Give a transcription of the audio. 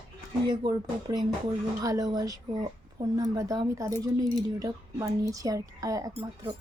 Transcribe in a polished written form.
বিয়ে করবো, প্রেম করবো, ভালোবাসবো, ফোন নাম্বার দাও, আমি তাদের জন্য এই ভিডিওটা বানিয়েছি আর একমাত্র।